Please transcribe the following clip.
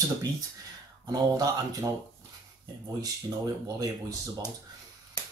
To the beat and all that, and you know, her voice, you know what her voice is about.